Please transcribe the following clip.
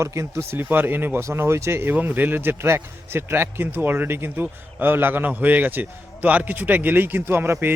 কিন্তু স্লিপার এনে বসানো হয়েছে এবং রেলের যে ট্র্যাক, সে ট্র্যাক কিন্তু অলরেডি কিন্তু লাগানো হয়ে গেছে। তো আর কিছুটা গেলেই কিন্তু আমরা পেয়ে।